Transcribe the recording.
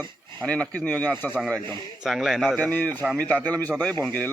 आणि नक्कीच नियोजन आजचा चांगला आहे एकदम. चांगला आहे ना दादा? तात्यांनी, मी तात्याला मी स्वतःही फोन केलेला.